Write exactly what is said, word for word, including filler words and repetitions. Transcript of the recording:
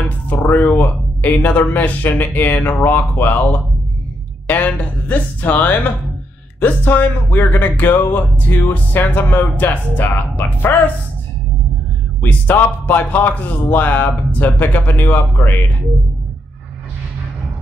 Through another mission in Rockwell. And this time, this time we are gonna go to Santa Modesta. But first, we stop by Pox's lab to pick up a new upgrade.